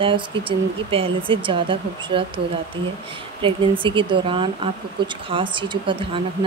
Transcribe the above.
है, उसकी ज़िंदगी पहले से ज़्यादा खूबसूरत हो जाती है। प्रेगनेंसी के दौरान आपको कुछ खास चीज़ों का ध्यान रखना।